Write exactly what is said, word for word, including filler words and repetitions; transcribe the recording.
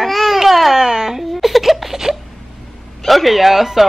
Mwah. Okay, y'all, so.